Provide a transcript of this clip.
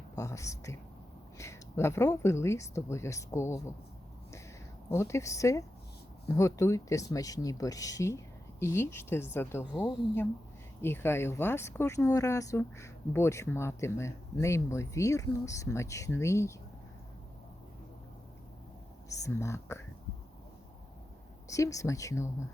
Пасти. Лавровий лист обов'язково. От і все. Готуйте смачні борщі, їжте з задоволенням, і хай у вас кожного разу борщ матиме неймовірно смачний смак. Всім смачного!